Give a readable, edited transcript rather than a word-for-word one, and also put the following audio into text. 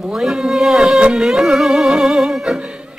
Мой нежный друг.